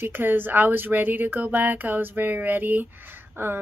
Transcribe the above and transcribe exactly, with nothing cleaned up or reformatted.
Because I was ready to go back. I was very ready. Um,